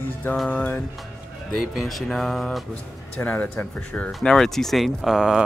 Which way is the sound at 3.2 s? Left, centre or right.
Left.